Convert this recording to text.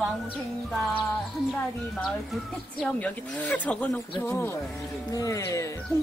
왕후 생가, 한다리 마을 고택 체험 여기 다 적어놓고 그렇습니다. 네.